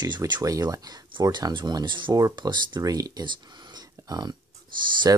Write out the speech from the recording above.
Choose which way you like. 4 times 1 is 4, plus 3 is 7.